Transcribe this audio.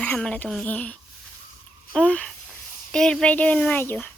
ทำอะไรตรงนี้ โอ้ เดินไปเดินมาอยู่